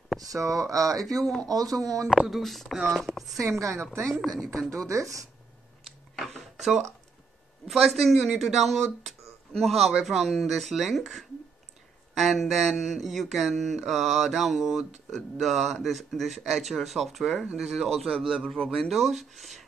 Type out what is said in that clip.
So if you also want to do same kind of thing, then you can do this. So first thing, you need to download Mojave from this link, and then you can download this Etcher software. This is also available for Windows.